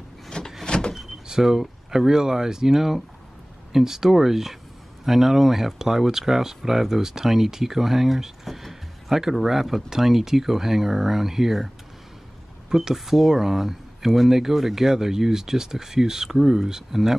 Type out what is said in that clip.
So I realized, you know, in storage, I not only have plywood scraps, but I have those tiny Teeco hangers. I could wrap a tiny Teeco hanger around here, put the floor on, and when they go together, use just a few screws, and that